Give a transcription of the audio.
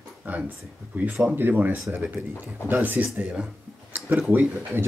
Anzi, per cui i fondi devono essere reperiti dal sistema, per cui è già